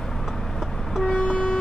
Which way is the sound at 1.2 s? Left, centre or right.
Left.